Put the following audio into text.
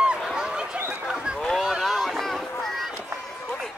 Oh, now I see.